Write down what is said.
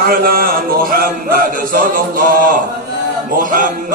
Ala Muhammad sallallahu Muhammad.